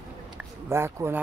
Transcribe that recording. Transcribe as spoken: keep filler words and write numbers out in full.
Back when I